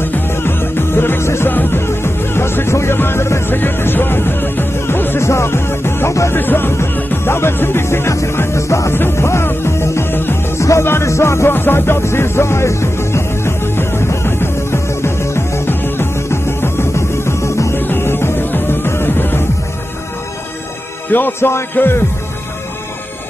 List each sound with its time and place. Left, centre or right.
0.0 s music: left
5.2 s music: left
8.9 s music: left
10.6 s music: left
11.5 s music: left
17.7 s music: left
21.1 s music: left